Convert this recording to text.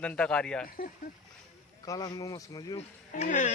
दिन तक आ रही है। काला मुंह मत समझियो।